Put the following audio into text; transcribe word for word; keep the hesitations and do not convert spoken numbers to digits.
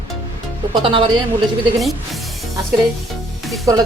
তো কথা না বাড়িয়ে মূল রেসিপি দেখে নিই। আজকের এই তিত করলা।